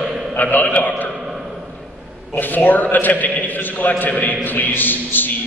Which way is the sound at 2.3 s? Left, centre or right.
Left.